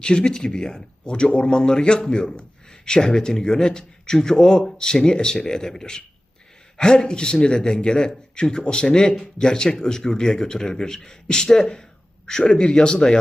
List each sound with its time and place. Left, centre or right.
0.0 s a man's voice: left